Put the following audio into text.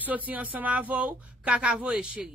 Soti ansanm avè w, kaka voye cheri.